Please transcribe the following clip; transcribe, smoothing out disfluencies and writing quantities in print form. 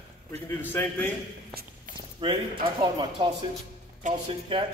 We can do the same thing. Ready? I call it my toss it, catch.